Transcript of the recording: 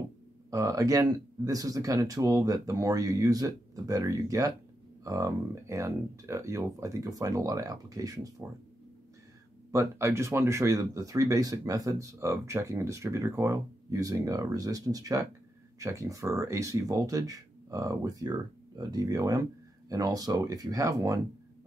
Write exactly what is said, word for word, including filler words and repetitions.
Uh, again, this is the kind of tool that the more you use it, the better you get, um, and uh, you'll I think you'll find a lot of applications for it. But I just wanted to show you the, the three basic methods of checking the distributor coil using a resistance check, checking for A C voltage uh, with your uh, D V O M, and also if you have one,